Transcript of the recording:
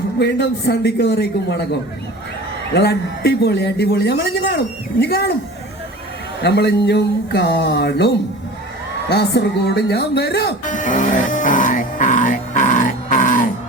വീണ്ടും സന്ധിക്കുവരേക്കും വണക്കം. നിങ്ങൾ അടിപൊളി അടിപൊളി. നമ്മളിഞ്ഞു കാണും, ഇനി കാണും, നമ്മളിഞ്ഞും കാണും. കാസർഗോഡ് ഞാൻ വരും.